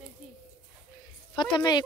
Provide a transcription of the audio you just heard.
Fata mea e.